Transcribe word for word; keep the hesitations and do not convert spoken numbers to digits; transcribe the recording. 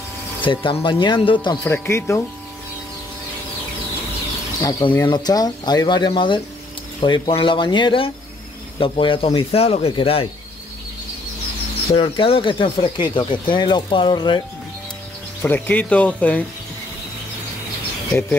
Se están bañando, están fresquitos. La comida no está. Hay varias madres. Podéis poner la bañera, lo podéis atomizar, lo que queráis. Pero el caso es que estén fresquitos, que estén los palos re... fresquitos. Este.